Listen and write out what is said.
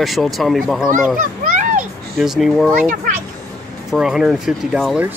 Special Tommy Bahama Disney World for $150.